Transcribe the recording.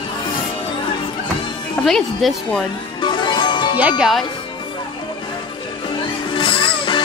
I think it's this one. Yeah, guys.